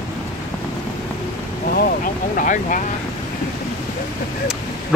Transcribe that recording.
Ông nội anh Khoa.